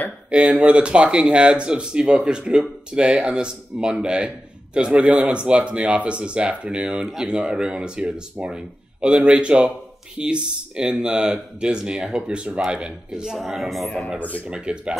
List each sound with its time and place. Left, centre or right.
0.3 s speech: right
13.5 s a man's voice: centre
14.5 s speech: right